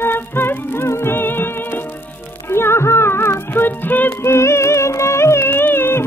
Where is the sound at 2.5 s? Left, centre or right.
Left.